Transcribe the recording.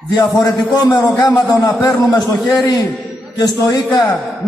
Διαφορετικό μεροκάματο να παίρνουμε στο χέρι και στωικά.